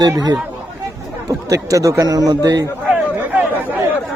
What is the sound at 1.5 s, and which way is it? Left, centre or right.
A man's voice, right.